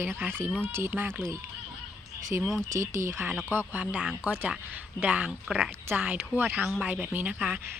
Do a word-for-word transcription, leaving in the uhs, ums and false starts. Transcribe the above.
นะคะ สีม่วงจี๊ดมากเลย สีม่วงจี๊ดดีค่ะ แล้วก็ความด่างก็จะด่างกระจายทั่วทั้งใบแบบนี้นะคะ